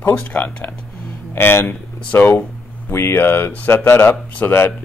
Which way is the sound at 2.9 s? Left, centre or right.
Left.